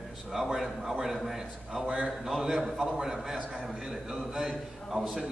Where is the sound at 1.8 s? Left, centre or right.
Right.